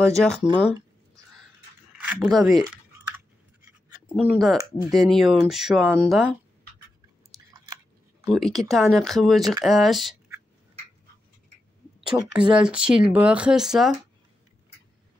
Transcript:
Olacak mı? Bu da bir, bunu da deniyorum şu anda. Bu iki tane kıvırcık eğer çok güzel çil bırakırsa.